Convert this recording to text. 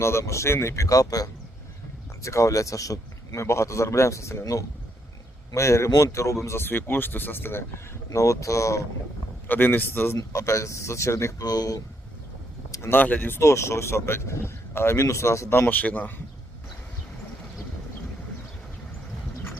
Треба машини, пікапи. Там цікавляться, що ми багато заробляємо, все остальне. Ну, ми ремонти робимо за свої кошти, все остальне. Ну от один із опять, з очередних наглядів з того, що ось опять мінус у нас одна машина.